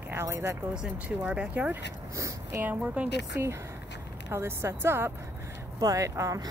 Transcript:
Alley that goes into our backyard, and we're going to see how this sets up. But